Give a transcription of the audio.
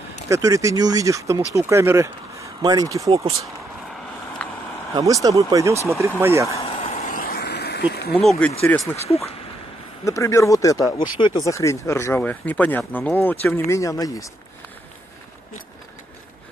Который ты не увидишь, потому что у камеры маленький фокус. А мы с тобой пойдем смотреть маяк. Тут много интересных штук. Например, вот это. Вот что это за хрень ржавая? Непонятно, но тем не менее она есть.